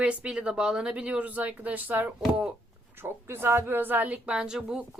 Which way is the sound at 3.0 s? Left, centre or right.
Right.